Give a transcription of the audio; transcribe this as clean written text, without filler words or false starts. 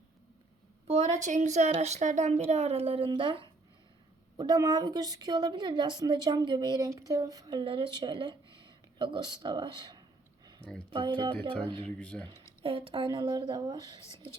Bu araç en güzel araçlardan biri aralarında. Burada mavi gözüküyor olabilir de aslında cam göbeği renkli farları şöyle. Logosu da var. Evet, Bayrağı bile var. detayları güzel. Evet, aynaları da var. Silecek.